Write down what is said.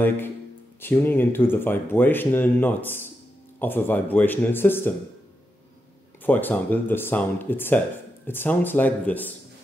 Like tuning into the vibrational knots of a vibrational system. For example, the sound itself. It sounds like this.